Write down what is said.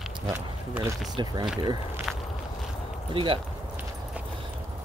Oh, I like to sniff around here. What do you got?